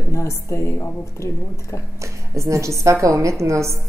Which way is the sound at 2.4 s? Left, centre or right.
Right.